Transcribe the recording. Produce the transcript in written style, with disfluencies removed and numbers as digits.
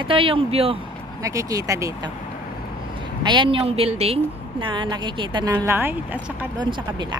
Ito yung view nakikita dito. Ayan yung building na nakikita ng light at saka doon sa kabila.